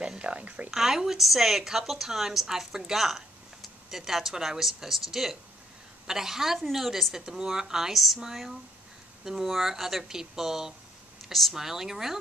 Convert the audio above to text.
Been going for you? I would say a couple times I forgot that that's what I was supposed to do. But I have noticed that the more I smile, the more other people are smiling around.